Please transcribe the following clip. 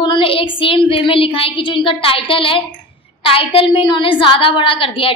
उन्होंने एक same way में लिखा है कि जो इनका टाइटल है, टाइटल में इन्होंने ज़्यादा बड़ा कर दिया है।